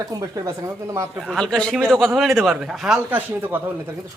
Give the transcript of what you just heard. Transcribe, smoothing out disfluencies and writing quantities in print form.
কম বেশ করে বেচা কেনা, কিন্তু মাত্র হালকা সীমিত কথা বলে নিতে পারবে। হালকা সীমিত কথা বলে নিতে পারবে, কিন্তু।